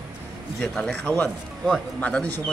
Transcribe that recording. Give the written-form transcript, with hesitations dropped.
যে তাহলে খাওয়ান। ওই। মাদানির সময়।